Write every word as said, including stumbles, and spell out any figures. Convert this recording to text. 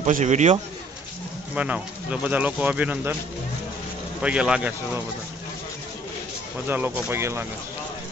પછી વિડીયો બનાવો. જો બધા લોકો અભિનંદન પગે લાગે છે. જો બધા બધા લોકો પગે લાગે છે.